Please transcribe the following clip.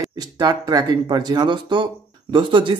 Start trekking पर। जी हाँ दोस्तों जिस